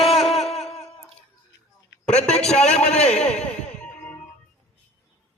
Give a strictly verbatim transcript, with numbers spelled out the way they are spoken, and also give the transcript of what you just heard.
प्रत्येक शाळेमध्ये.